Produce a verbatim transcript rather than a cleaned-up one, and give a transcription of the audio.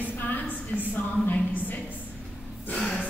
Response is Psalm ninety-six.